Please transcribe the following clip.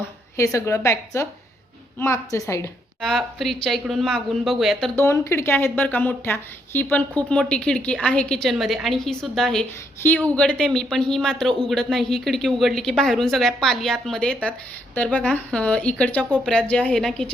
हे सगळं बॅकचं मागचं साईड. आता फ्रीजच्या इकडून मागून बघूया. तर दोन खिडक्या आहेत बरं का मोठ्या. ही पण खूप मोठी खिडकी आहे किचनमध्ये आणि ही सुद्धा आहे. ही उघडते मी, पण ही मात्र उघडत नाही. ही खिडकी उघडली की बाहेरून सगळ्या पाली आतमध्ये येतात. तर बघा, इकडच्या कोपऱ्यात जे आहे ना किचन.